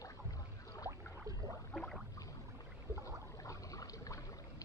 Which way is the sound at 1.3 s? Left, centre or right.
Right.